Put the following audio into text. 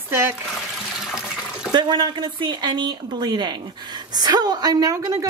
That we're not gonna see any bleeding. So I'm now gonna go